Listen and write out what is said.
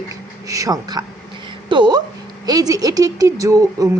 সংখ্যা। তো এই যে এটি একটি